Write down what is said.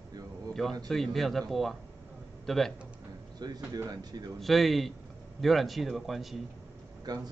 有。有啊，这个影片有在播啊，对不对？嗯，所以是浏览器的问题。所以浏览器的关系。刚。